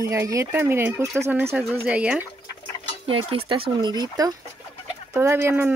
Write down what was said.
Y Galleta, miren, justo son esas dos de allá. Y aquí está su nidito. Todavía no.